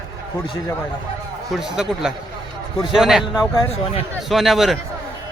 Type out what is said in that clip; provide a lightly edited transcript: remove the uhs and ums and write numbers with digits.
खुडशीच्या बायला. खुडशीचा कुठला? सोन्या. खुडशीच्या बायला नाव काय रे? सोन्या. सोन्या बरं.